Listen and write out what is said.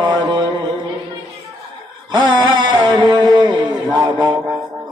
Hare Hare Ram.